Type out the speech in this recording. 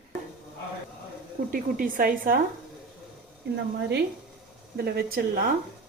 குட்டி குட்டி சைஸாக இந்த மாதிரி இதில் வச்சிடலாம்.